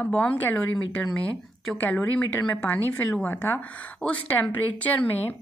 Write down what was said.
Bomb calorimeter में जो calorimeter में पानी फिल हुआ था उस टेम्परेचर में।